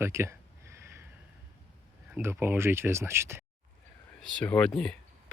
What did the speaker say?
Таке. Допоможіть визначити. Сьогодні.